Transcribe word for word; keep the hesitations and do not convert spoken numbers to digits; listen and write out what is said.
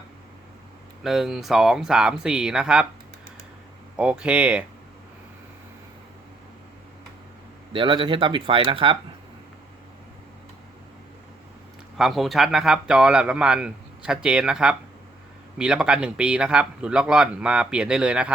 หนึ่ง สอง สาม สี่ นะครับ โอเค เดี๋ยวเราจะ test ตอนปิดไฟนะครับ ความคมชัดนะครับ จอระดับน้ำมันชัดเจนนะครับ มีรับประกัน หนึ่ง ปีนะครับ หลุดลอกล่อนมาเปลี่ยนได้เลยนะครับ